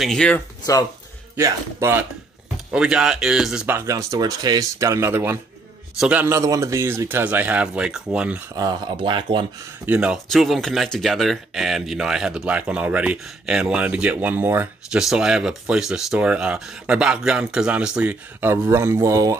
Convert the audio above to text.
Here. So yeah, but what we got is this Bakugan storage case. Got another one. So got another one of these because I have like one, a black one, you know, two of them connect together, and you know, I had the black one already and wanted to get one more just so I have a place to store my Bakugan, because honestly, Runwo